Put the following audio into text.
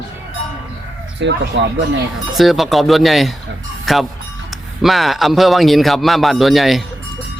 ซื้อประกอบด้วยไงครับ ซื้อประกอบดวนใหญ่ครับ มาอำเภอวังหินครับ มาบ้านดวนใหญ่